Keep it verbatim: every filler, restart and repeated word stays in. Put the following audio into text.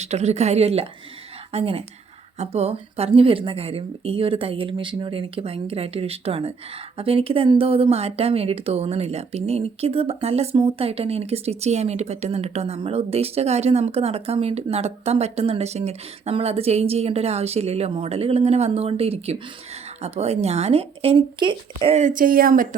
ഇഷ്ടമുള്ളൊരു കാര്യമല്ല. അങ്ങനെ അപ്പോൾ പറഞ്ഞു വരുന്ന കാര്യം, ഈ ഒരു തയ്യൽ മെഷീനോട് എനിക്ക് ഭയങ്കരമായിട്ടൊരു ഇഷ്ടമാണ്. അപ്പോൾ എനിക്കിതെന്തോ അത് മാറ്റാൻ വേണ്ടിയിട്ട് തോന്നണില്ല. പിന്നെ എനിക്കിത് നല്ല സ്മൂത്തായിട്ട് തന്നെ എനിക്ക് സ്റ്റിച്ച് ചെയ്യാൻ വേണ്ടി പറ്റുന്നുണ്ട് കേട്ടോ. നമ്മൾ ഉദ്ദേശിച്ച കാര്യം നമുക്ക് നടക്കാൻ വേണ്ടി നടത്താൻ പറ്റുന്നുണ്ട് വെച്ചെങ്കിൽ നമ്മളത് ചേഞ്ച് ചെയ്യേണ്ട ഒരു ആവശ്യമില്ലല്ലോ. മോഡലുകളിങ്ങനെ വന്നുകൊണ്ടേയിരിക്കും. അപ്പോൾ ഞാൻ എനിക്ക് ചെയ്യാൻ പറ്റുന്ന.